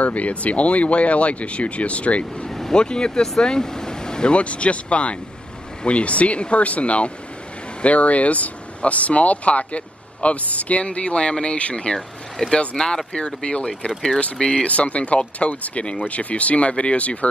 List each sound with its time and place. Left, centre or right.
0.0 s speech: left
2.4 s vehicle: centre
2.8 s speech: left